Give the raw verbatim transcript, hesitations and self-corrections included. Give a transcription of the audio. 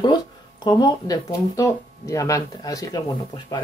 Cruz como de punto diamante. Así que bueno, pues para